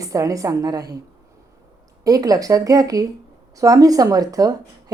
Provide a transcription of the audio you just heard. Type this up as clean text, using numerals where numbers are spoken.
विस्ताराने सांगणार आहे. एक लक्षात घ्या की स्वामी समर्थ.